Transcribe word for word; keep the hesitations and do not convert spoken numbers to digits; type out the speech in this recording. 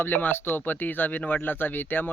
Problem असतो, पतीचा बी आणि वडिलाचा बी, त्यामुळे.